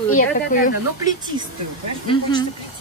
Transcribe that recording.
И да, но плетистую, понимаешь, мне хочется.